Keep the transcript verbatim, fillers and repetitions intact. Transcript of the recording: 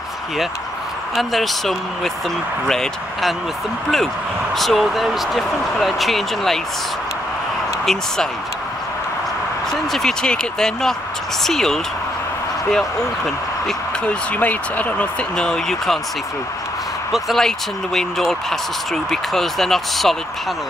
Here, and there's some with them red and with them blue. So there's different colour changing lights inside. Since if you take it, they're not sealed, they are open, because you might, I don't know, think, no, you can't see through. But the light and the wind all passes through because they're not solid panels.